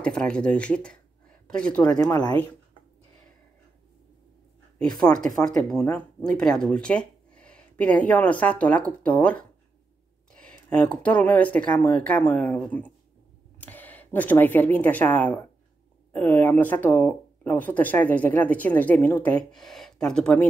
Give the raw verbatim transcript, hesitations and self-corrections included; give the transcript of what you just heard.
Fragedă a ieșit, prăjitură de mălai. E foarte, foarte bună, nu-i prea dulce. Bine, eu am lăsat-o la cuptor. Cuptorul meu este cam, cam, nu știu, mai fierbinte așa. Am lăsat-o la o sută șaizeci de grade, cincizeci de minute, dar după mine